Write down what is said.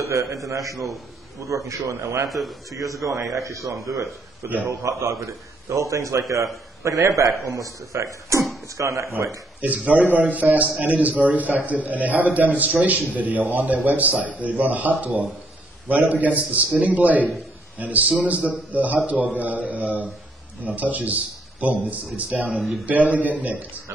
At the International Woodworking Show in Atlanta 2 years ago, and I actually saw him do it with the whole hot dog. But the whole thing's like an airbag almost effect. It's gone that quick. It's very, very fast, and it is very effective. And they have a demonstration video on their website. They run a hot dog right up against the spinning blade, and as soon as the hot dog touches, boom, it's down, and you barely get nicked.